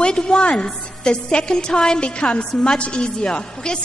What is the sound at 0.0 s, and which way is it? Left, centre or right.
A woman's voice, left.